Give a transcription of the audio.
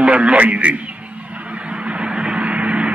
Humanoides.